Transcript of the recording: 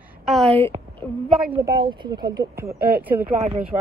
I rang the bell to the conductor, to the driver as well.